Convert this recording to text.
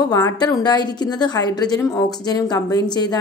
Water ഉണ്ടായിരിക്കുന്നത് ഹൈഡ്രജനും ഓക്സിജനും കമ്പൈൻ ചെയ്താണ്.